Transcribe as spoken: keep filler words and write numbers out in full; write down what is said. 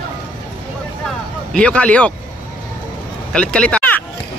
Lihok ha, lihok. Kalit-kalit ha.